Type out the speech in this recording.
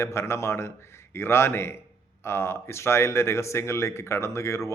ഭരണമാണ് ഇറാനെ ഇസ്രായേലിന്റെ രഹസ്യങ്ങളിലേക്ക് കടന്നു.